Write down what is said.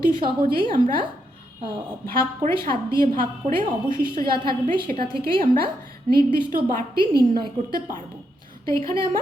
অতি সহজেই আমরা ভাগ করে 7 দিয়ে ভাগ করে অবশিষ্ট যা থাকবে সেটা থেকেই আমরা নির্দিষ্ট বারটি নির্ণয় করতে পারবো। তো এখানে আমার